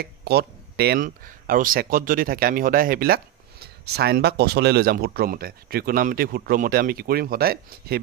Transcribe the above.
কট, টেন আৰু চেকত যদি থাকে, আমি সদায় সেইবিলাক চাইন বা কচলৈ লৈ যাম সূত্ৰমতে। ত্ৰিকোণমিতিক সূত্ৰমতে আমি কি কৰিম? সদায় সেই।